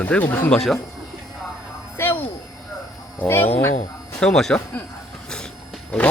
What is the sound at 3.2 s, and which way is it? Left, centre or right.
Speech, left.